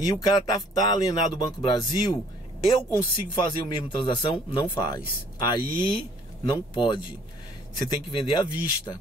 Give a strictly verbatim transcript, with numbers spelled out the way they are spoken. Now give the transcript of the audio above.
E o cara tá, tá alienado do Banco do Brasil, eu consigo fazer a mesma transação? Não faz. Aí não pode. Você tem que vender à vista.